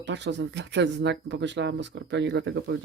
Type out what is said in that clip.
Patrząc na ten znak, pomyślałam o skorpionie, dlatego powiedziałam.